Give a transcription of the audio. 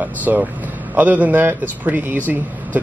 So other than that, it's pretty easy to